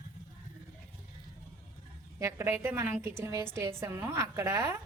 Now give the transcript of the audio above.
ఎక్కడైతే మనం kitchen waste వేసామో అక్కడ.